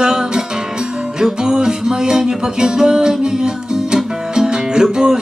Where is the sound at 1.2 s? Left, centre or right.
Centre.